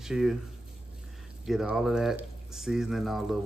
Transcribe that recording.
Sure you get all of that seasoning all over.